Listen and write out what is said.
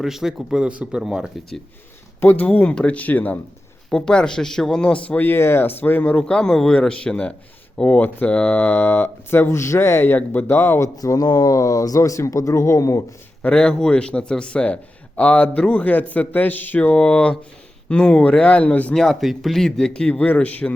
Прийшли, купили в супермаркеті. По двом причинам. По-перше, що воно своє, своїми руками вирощене. От, це вже якби, да, от воно зовсім по-другому реагуєш на це все. А друге, це те, що, ну, реально знятий плід, який вирощений.